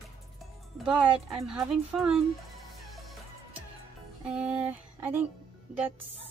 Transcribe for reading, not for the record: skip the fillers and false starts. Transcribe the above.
But I'm having fun. I think that's